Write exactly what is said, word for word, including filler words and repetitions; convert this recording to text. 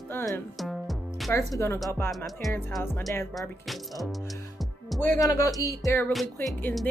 Fun. First, we're gonna go by my parents' house. My dad's barbecuing, so we're gonna go eat there really quick, and then.